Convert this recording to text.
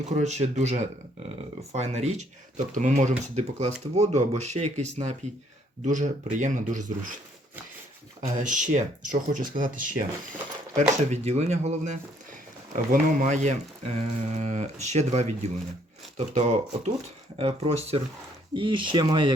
Коротше, дуже файна річ. Тобто ми можемо сюди покласти воду або ще якийсь напій. Дуже приємно, дуже зручно. Ще, що хочу сказати ще. Перше відділення головне, воно має ще два відділення. Тобто отут простір і ще має.